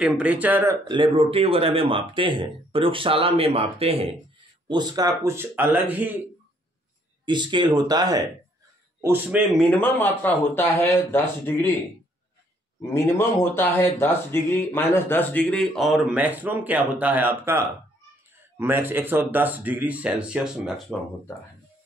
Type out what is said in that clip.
Temperature laboratory वगैरह में मापते हैं, प्रयोगशाला में मापते हैं, उसका कुछ अलग ही स्केल होता है। उसमें मिनिमम आपका होता है 10 डिग्री, मिनिमम होता है 10 degree, -10 degree, और मैक्सिमम क्या होता है आपका, max 110 degree Celsius maximum होता है।